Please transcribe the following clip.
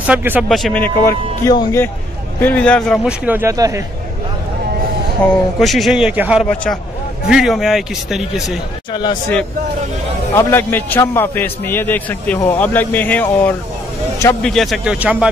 सब के सब बच्चे मैंने कवर किए होंगे, फिर भी ज़रा मुश्किल हो जाता है और कोशिश यही है कि हर बच्चा वीडियो में आए किसी तरीके से। इंशाअल्लाह से अबलग में चंबा फेस में ये देख सकते हो, अबलग में है और चब भी कह सकते हो, चंबा।